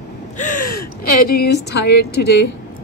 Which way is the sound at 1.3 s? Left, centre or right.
Left.